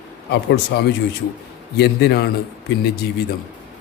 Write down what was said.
അപ്പോൾ സ്വാമി ചോദിച്ചു, എന്തിനാണ് പിന്നെ ജീവിതം?